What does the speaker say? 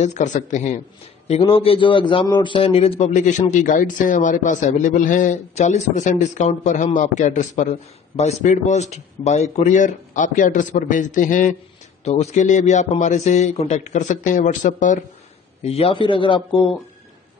कर सकते हैं। इग्नू के जो एग्जाम नोट्स हैं, नीरज पब्लिकेशन की गाइड्स हैं, हमारे पास अवेलेबल हैं। 40% डिस्काउंट पर हम आपके एड्रेस पर by speed post, by courier आपके एड्रेस पर भेजते हैं। तो उसके लिए भी आप हमारे से कॉन्टैक्ट कर सकते हैं व्हाट्सएप पर, या फिर अगर आपको।